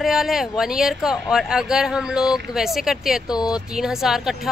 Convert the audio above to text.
रियाल है 1 ईयर का, और अगर हम लोग वैसे करते हैं तो 3000 इकट्ठा।